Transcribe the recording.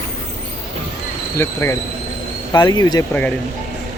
ಇಲ್ಲಿ ಹೋಗ್ತಾರೆ ಗಾಡಿ, ಕಾಳಗಿ ವಿಜಯಪುರ ಗಾಡಿ.